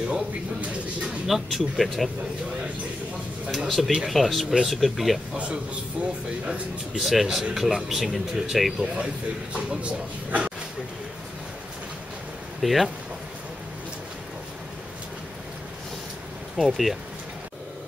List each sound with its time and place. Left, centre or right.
0.0 s speech: right
1.2 s speech: centre
3.5 s speech: centre
7.0 s speech: centre
8.8 s speech: right
12.6 s speech: centre
16.5 s speech: centre